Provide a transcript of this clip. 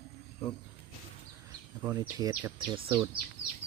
ปุ๊บพวกนี้ test ครับ test สูตร